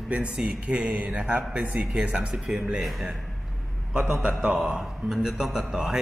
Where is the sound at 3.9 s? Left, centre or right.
Centre.